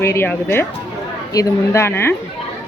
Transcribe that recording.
Vary ஆகுது. இது முந்தான.